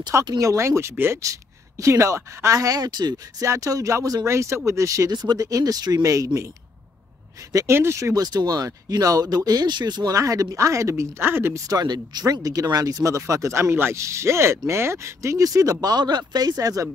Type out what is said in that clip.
Talking your language, bitch. You know, I had to. See, I told you I wasn't raised up with this shit. This is what the industry made me. The industry was the one, you know, the industry was the one I had to be starting to drink to get around these motherfuckers. I mean, like, shit, man. Didn't you see the balled up face as a